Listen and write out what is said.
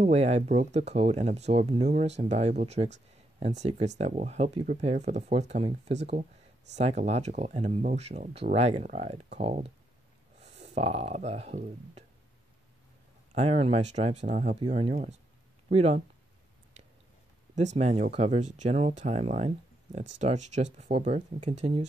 The way I broke the code and absorbed numerous invaluable tricks and secrets that will help you prepare for the forthcoming physical, psychological, and emotional dragon ride called fatherhood. I earned my stripes and I'll help you earn yours. Read on. This manual covers general timeline that starts just before birth and continues.